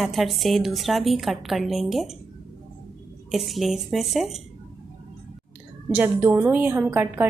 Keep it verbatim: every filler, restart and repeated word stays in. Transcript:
Method से दूसरा भी कट कर लेंगे इस लेस में से। जब दोनों ये हम कट कर।